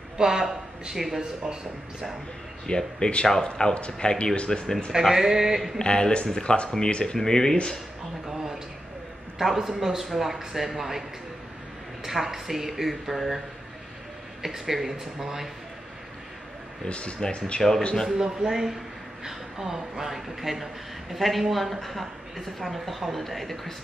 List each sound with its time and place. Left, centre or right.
0.2 s a woman's voice: centre
1.2 s speech: right
3.0 s speech: left
5.1 s speech: centre
5.8 s speech: left
9.4 s speech: centre
14.4 s speech: centre
16.8 s speech: left
17.6 s speech: centre
18.1 s speech: centre